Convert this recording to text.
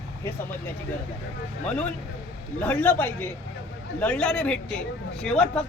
हे समजण्याची गरज आहे. म्हणून लढलं पाहिजे, लढल्याने भेटते. शेवट फक्त.